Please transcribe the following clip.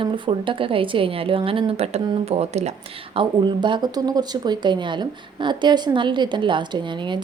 നമ്മൾ ഫുഡൊക്കെ കഴിച്ച് കഴിഞ്ഞാലും അങ്ങനെയൊന്നും പെട്ടെന്നൊന്നും പോകത്തില്ല. ആ ഉൾഭാഗത്തുനിന്ന് കുറച്ച് പോയി കഴിഞ്ഞാലും അത്യാവശ്യം നല്ല രീതിയിൽ തന്നെ ലാസ്റ്റ് ചെയ്യും. ഞാനിങ്ങനെ.